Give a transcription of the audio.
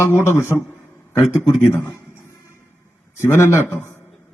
കാളകൂട വിഷം കഴുത്തി കുടുങ്ങിയതാണ്. ശിവനല്ല കേട്ടോ.